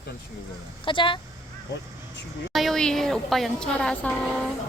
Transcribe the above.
어떤 친구가? 가자. 어, 친구요? 화요일 오빠 연차라서.